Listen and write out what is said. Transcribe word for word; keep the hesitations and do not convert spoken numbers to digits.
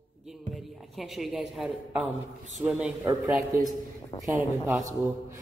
Getting ready. I can't show you guys how to um swimming or practice. It's kind of impossible.